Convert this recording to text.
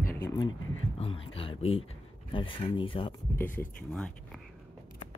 Gotta get money. Oh my God, we gotta send these up. This is too much.